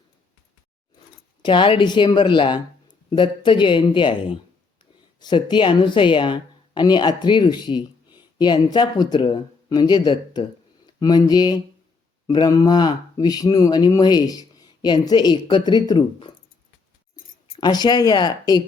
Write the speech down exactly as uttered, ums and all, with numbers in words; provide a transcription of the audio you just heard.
चार डिसेंबरला दत्त जयंती आहे. सती अनुसया आणि अत्री ऋषी यांचा पुत्र म्हणजे दत्त, म्हणजे ब्रह्मा, विष्णू आणि महेश यांचं एकत्रित रूप. अशा या एक.